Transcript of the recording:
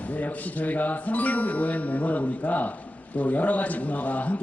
네, 역시 저희가 3개국이 모인 멤버다 보니까 또 여러 가지 문화가 함께.